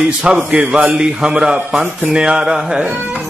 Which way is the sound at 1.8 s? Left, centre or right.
Right.